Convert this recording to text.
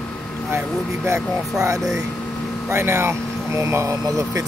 All right, we'll be back on Friday. Right now, I'm on my little 15.